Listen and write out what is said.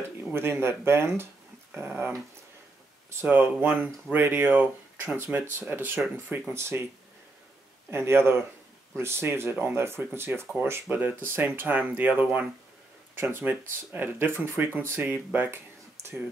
Within that band. So one radio transmits at a certain frequency and the other receives it on that frequency, of course, but at the same time the other one transmits at a different frequency back to